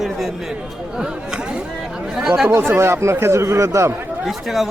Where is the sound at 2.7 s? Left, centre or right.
Right.